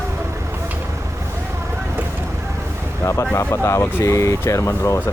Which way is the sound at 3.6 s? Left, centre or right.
Left.